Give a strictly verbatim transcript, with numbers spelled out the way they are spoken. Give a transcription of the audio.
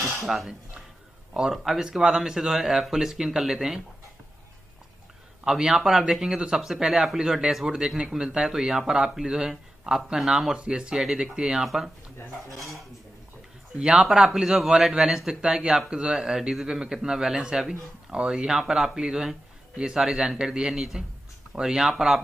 इस तरह से। और अब इसके बाद हम इसे जो है फुल स्क्रीन कर लेते हैं। अब यहाँ पर आप देखेंगे तो सबसे पहले आपके लिए जो है डैशबोर्ड देखने को मिलता है। तो यहाँ पर आपके लिए जो है आपका नाम और C S C I D दिखती है। यहाँ पर यहाँ पर आपके लिए जो है वॉलेट बैलेंस दिखता है कि आपके जो है डीजी पे में कितना बैलेंस है अभी। और यहाँ पर आपके लिए जो है ये सारी जानकारी दी है नीचे। और यहाँ पर आप।